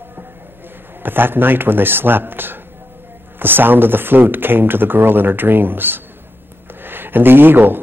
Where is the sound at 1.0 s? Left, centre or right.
Right.